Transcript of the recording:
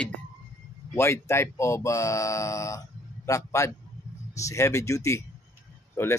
Wide type of rock pad. It's heavy duty. So let's